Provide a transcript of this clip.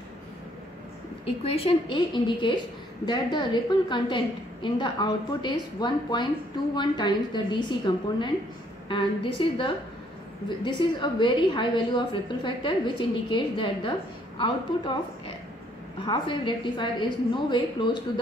Equation A indicates that the ripple content in the output is 1.21 times the DC component, and this is a very high value of ripple factor, which indicates that the output of half wave rectifier is no way close to